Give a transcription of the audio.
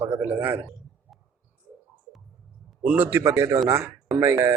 பக்கத்தில் தான் இருக்குது. 310 கேட்டு வந்தோம்னா நம்ம இங்கே.